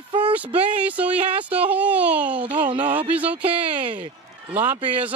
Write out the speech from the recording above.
First base, so he has to hold. Oh no, I hope he's okay. Lumpy is